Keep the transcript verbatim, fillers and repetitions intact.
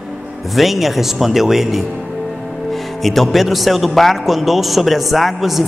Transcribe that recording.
Venha, respondeu ele. Então Pedro saiu do barco, andou sobre as águas e